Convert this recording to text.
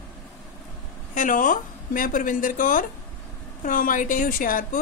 Hello, میں پروندر کور فرام ITI Hoshiarpur.